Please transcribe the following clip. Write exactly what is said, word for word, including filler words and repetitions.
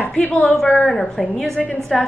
Have people over and are playing music and stuff.